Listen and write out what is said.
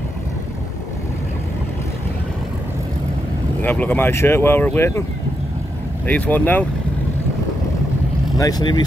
Have a look at my shirt while we're waiting. Here's one now. Nicely.